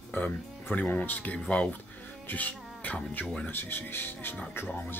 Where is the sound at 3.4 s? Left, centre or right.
Left.